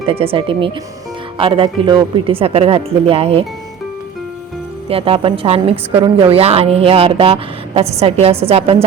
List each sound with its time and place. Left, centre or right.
0.1 s a woman's voice: centre
4.9 s a woman's voice: centre